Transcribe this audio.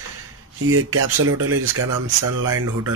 ये capsule hotel है जिसका नाम सनलाइन होटल।